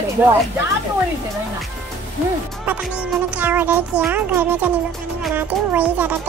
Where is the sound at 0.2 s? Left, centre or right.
Centre.